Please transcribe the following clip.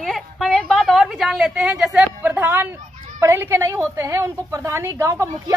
हम एक बात और भी जान लेते हैं, जैसे प्रधान पढ़े लिखे नहीं होते हैं, उनको प्रधानी गांव का मुखिया।